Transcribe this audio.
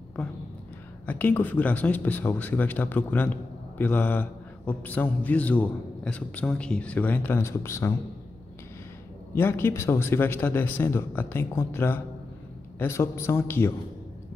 Opa. Aqui em configurações, pessoal, você vai estar procurando pela opção visor, essa opção aqui, você vai entrar nessa opção. E aqui, pessoal, você vai estar descendo até encontrar essa opção aqui, ó.